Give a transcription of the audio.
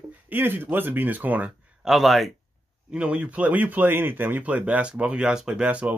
Even if he wasn't beating his corner, I was like, you know, when you play anything, when you play basketball, if you guys play basketball.